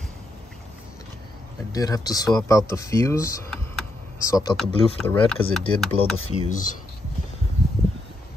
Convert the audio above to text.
I did have to swap out the fuse. Swapped out the blue for the red because it did blow the fuse.